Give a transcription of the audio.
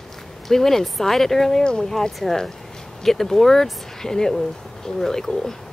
We went inside it earlier and we had to get the boards, and it was really cool.